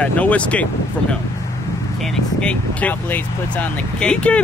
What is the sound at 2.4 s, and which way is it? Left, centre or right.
Speech, left.